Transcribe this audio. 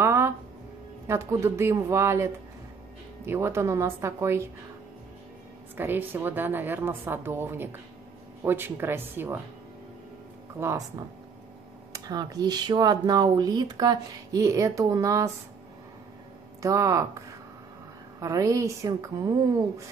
Откуда дым валит. И вот он у нас такой, скорее всего, да, наверное, садовник. Очень красиво. Классно. Так, еще одна улитка. И это у нас, так, рейсинг, мул.